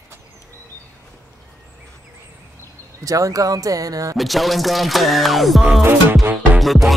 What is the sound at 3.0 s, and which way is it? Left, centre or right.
Speech, right.